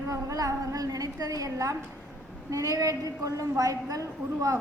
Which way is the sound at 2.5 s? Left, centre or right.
Right.